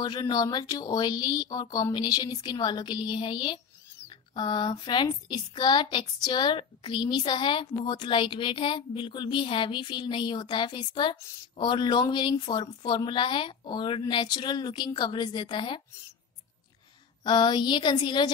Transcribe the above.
और normal to oily और combination skin वालों के लिए है ये। फ्रेंड्स, इसका टेक्सचर क्रीमी सा है, बहुत लाइट वेट है, बिल्कुल भी हैवी फील नहीं होता है फेस पर और long wearing formula है और natural looking coverage देता है। ये कंसीलर।